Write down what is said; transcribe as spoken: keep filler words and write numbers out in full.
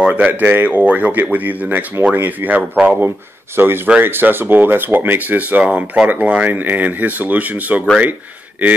Or that day, or he'll get with you the next morning if you have a problem. So he's very accessible. That's what makes this um, product line and his solution so great.